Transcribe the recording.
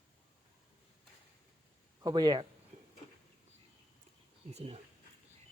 เขาบ่แยก จั่งซี้นะ